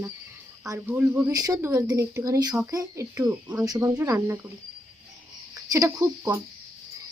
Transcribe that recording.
আর ভুল ভবিষ্যৎ দু একদিন একটুখানি শখে একটু মাংস মাংস রান্না করি, সেটা খুব কম।